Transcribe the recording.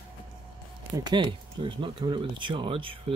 Okay, so it's not coming up with a charge for